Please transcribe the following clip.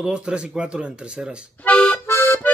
2, 3 y 4 en terceras.